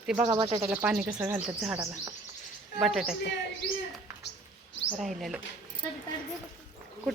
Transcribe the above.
ते बघा, बटाट्याला पाणी कसं घालतात झाडाला, बटाट्याचं राहिलेलं.